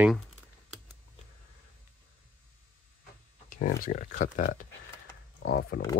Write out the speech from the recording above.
Okay, I'm just gonna cut that off and away.